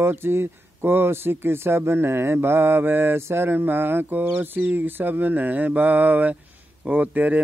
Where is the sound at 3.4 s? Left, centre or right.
Right.